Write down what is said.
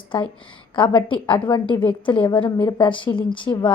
కాబట్టి అటువంటి వ్యక్తులు ఎవరు మీరు పరిశీలించి.